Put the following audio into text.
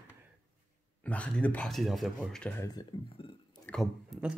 Machen die eine Party da auf der Baustelle. Komm, lass.